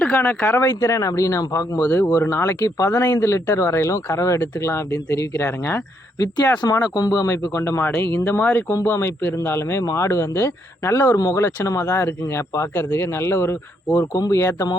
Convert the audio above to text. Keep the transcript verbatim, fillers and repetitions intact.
மாட்டுக்கான கறவை திறன் அப்படின்னு நம்ம பார்க்கும்போது ஒரு நாளைக்கு பதினைந்து லிட்டர் வரையிலும் கறவை எடுத்துக்கலாம் அப்படின்னு தெரிவிக்கிறாருங்க. வித்தியாசமான கொம்பு அமைப்பு கொண்ட மாடு. இந்த மாதிரி கொம்பு அமைப்பு இருந்தாலுமே மாடு வந்து நல்ல ஒரு முகலட்சணமாக தான் இருக்குங்க. பார்க்கறதுக்கு நல்ல ஒரு ஒரு கொம்பு ஏத்தமாக.